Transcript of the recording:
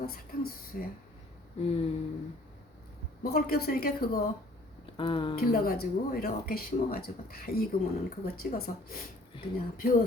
사탕수수야. 먹을 게 없으니까 그거 아. 길러가지고 이렇게 심어가지고 다 익으면은 그거 찍어서 그냥 벼.